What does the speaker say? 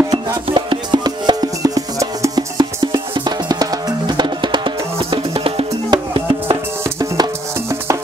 (no speech)